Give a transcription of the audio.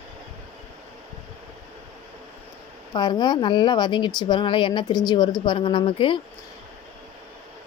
பாருங்கள், நல்லா வதங்கிடுச்சு பாருங்கள். நல்லா எண்ணெய் திரிஞ்சு வருது பாருங்கள் நமக்கு.